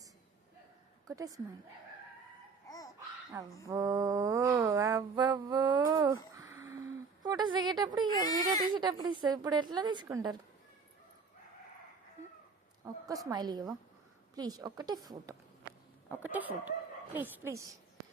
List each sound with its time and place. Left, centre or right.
1.0 s a woman's voice: centre
2.6 s babbling: centre
3.3 s a woman's voice: centre
3.7 s mantra: centre
8.7 s a woman's voice: centre
12.8 s a woman's voice: centre